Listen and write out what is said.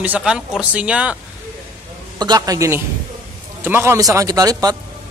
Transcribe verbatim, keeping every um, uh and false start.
Misalkan kursinya tegak kayak gini. Cuma kalau misalkan kita lipat,